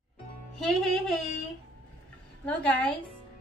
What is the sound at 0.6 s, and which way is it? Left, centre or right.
Speech, centre.